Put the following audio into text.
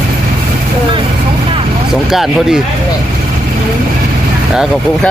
สงกรานต์พอดี ขอบคุณครับ